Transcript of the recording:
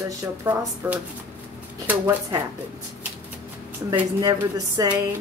Shall prosper. Care what's happened. Somebody's never the same.